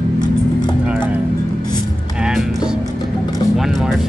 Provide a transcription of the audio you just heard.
Alright. And one more.